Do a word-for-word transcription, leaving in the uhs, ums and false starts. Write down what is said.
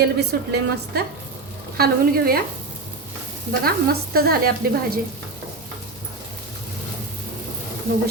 तेल बी सुटले मस्त. हलवून घेऊया. बघा, मस्त झाली आपली भाजी. बघू.